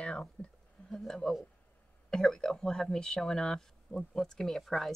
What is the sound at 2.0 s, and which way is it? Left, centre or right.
Speech, centre.